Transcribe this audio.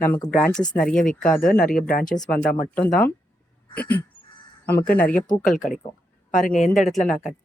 நமக்கு பிரான்ச்சஸ் நிறைய வைக்காது. நிறைய பிரான்ச்சஸ் வந்தால் மட்டும்தான் நமக்கு நிறைய பூக்கள் கிடைக்கும். பாருங்கள், எந்த இடத்துல நான் கட்